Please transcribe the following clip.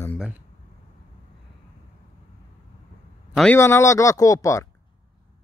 Na mi van, Alag lakópark?